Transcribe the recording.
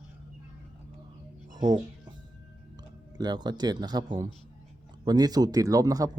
6แล้วก็7นะครับผม วันนี้สูตรติดลบนะครับ